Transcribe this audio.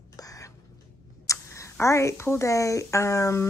Bye. All right, pool day.